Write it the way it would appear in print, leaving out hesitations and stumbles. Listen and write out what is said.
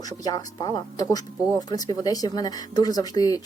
Щоб я спала. Також, бо в принципі в Одесі в мене дуже завжди.